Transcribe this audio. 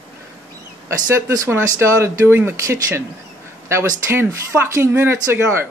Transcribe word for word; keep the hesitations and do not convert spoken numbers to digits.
I set this when I started doing the kitchen. That was ten fucking minutes ago.